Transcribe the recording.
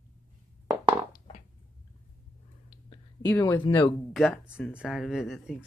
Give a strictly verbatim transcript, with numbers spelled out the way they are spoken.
Even with no guts inside of it, that thing's